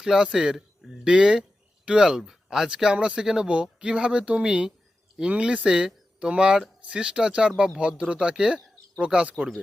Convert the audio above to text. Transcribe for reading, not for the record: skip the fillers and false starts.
ক্লাসের ডে 12। আজকে আমরা শিখে নেব কিভাবে তুমি ইংলিশে তোমার শিষ্টাচার বা ভদ্রতাকে প্রকাশ করবে।